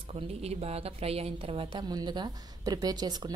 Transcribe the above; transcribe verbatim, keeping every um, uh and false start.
ఇది బాగా ఫ్రై అయిన తర్వాత ముందుగా ప్రిపేర్ చేసుకున్న.